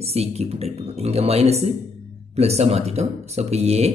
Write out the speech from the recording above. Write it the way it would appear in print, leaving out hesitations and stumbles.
C cube write பண்ணுவோம். இங்கே minus ப்ளஸ்ஸாக மாற்றிட்டோம். ஸோ அப்போ ஏ.